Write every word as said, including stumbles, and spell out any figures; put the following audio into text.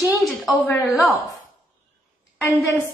Change it over love. And then.